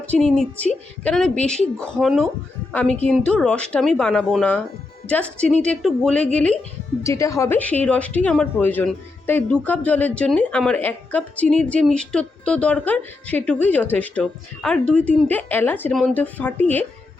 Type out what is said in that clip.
চিনি নিচ্ছি, কেননা বেশি ঘন আমি কিন্তু রসটা আমি বানাবো না। জাস্ট চিনিটা একটু গলে গেলেই যেটা হবে সেই রসটাই আমার প্রয়োজন। তাই 2 কাপ জলের জন্যে আমার 1 কাপ চিনির যে মিষ্টত্ব দরকার সেটুকুই যথেষ্ট। আর 2-3টে এলাচ এর মধ্যে ফাটিয়ে।